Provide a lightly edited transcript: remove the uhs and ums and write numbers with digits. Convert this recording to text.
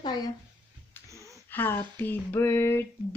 Tayo. Happy birthday.